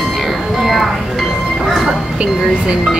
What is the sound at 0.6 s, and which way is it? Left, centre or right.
Music, centre.